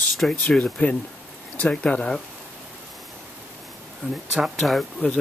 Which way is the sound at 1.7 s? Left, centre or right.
Centre.